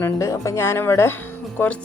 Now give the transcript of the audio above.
ഉണ്ട്. അപ്പം ഞാനിവിടെ കുറച്ച്.